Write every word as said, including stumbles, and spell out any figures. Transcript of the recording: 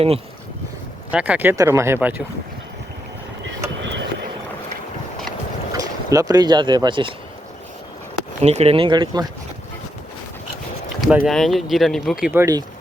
નહીં, આખા ખેતરમાં હે પાછું લપરી જાતે, પાછી નીકળે નહીં ઘડીકમાં. બાકી અહીંયા જીરાની ભૂકી પડી.